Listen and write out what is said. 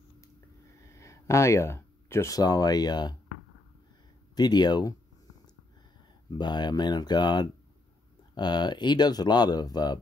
I just saw a video by a man of God. He does a lot of